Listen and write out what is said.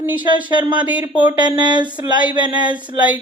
Nisha Sharma the report, NS live, NS live.